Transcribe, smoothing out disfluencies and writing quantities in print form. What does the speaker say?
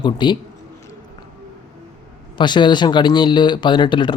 കുട്ടി. പശു ഏകദേശം കടിഞ്ഞിൽ 18 ലിറ്റർ.